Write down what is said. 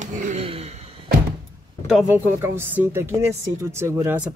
Então vamos colocar o cinto aqui, né? Cinto de segurança.